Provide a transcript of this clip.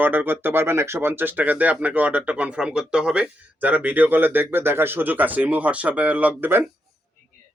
Order করতে পারবেন 150 টাকা দিয়ে। আপনাকে অর্ডারটা কনফার্ম করতে হবে। যারা ভিডিও কলে দেখবে, দেখার সুযোগ আছে। ইমো হোয়াটসঅ্যাপে লক দেবেন।